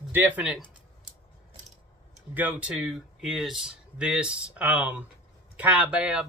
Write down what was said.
Definite go-to is this Kaibab.